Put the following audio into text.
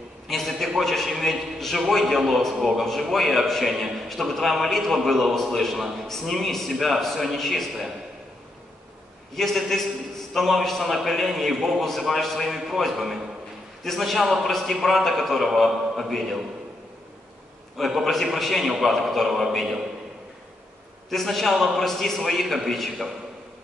Если ты хочешь иметь живой диалог с Богом, живое общение, чтобы твоя молитва была услышана, сними с себя все нечистое. Если ты становишься на колени и Богу взываешь своими просьбами, ты сначала прости брата, которого обидел. Ой, попроси прощения у брата, которого обидел. Ты сначала прости своих обидчиков.